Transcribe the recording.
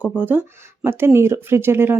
ಹಾಕ್ಕೋಬೋದು. ಮತ್ತು ನೀರು, ಫ್ರಿಜ್ಜಲ್ಲಿರೋ.